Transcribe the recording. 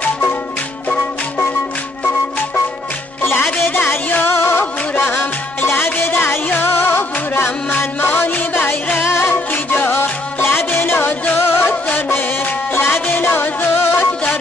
لب دریا بورم، لب دریا بورم، من ماهی بیرم کی جا، لب نازک داره، لب نازک.